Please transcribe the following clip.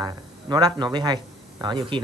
nó đắt nó mới hay. Đó, nhiều khi.